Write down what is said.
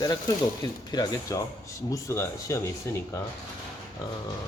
세라클도 필요하겠죠. 무스가 시험에 있으니까.